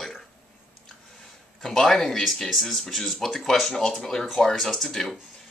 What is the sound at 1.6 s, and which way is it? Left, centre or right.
Speech, centre.